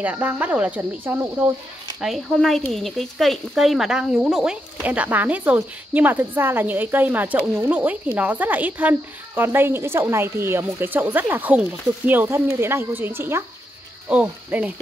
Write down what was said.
Là đang bắt đầu là chuẩn bị cho nụ thôi. Đấy, hôm nay thì những cái cây mà đang nhú nụ ấy thì em đã bán hết rồi. Nhưng mà thực ra là những cái cây mà chậu nhú nụ ấy thì nó rất là ít thân. Còn đây những cái chậu này thì một cái chậu rất là khủng và cực nhiều thân như thế này cô chú anh chị nhá. Ồ, đây này.